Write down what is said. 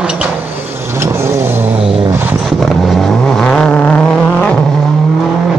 (no speech)